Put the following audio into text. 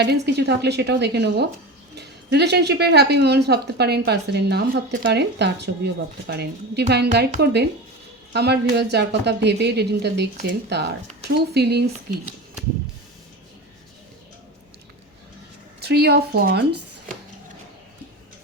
Guidance কিছু থাকলে সেটাও দেখে নেবো। রিলেশনশিপের হ্যাপি মোমেন্টস ভাবতে পারেন, পার্সনের নাম ভাবতে পারেন, তার ছবিও ভাবতে পারেন। ডিভাইন গাইড করবেন। আমার ভিউয়ার্স যার কথা ভেবে রিডিংটা দেখছেন তার ট্রু ফিলিংস কি? Three of Wands.